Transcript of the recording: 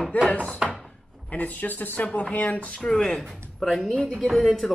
This, and it's just a simple hand screw in, but I need to get it into the